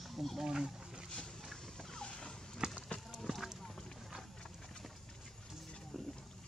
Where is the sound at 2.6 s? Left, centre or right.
Right.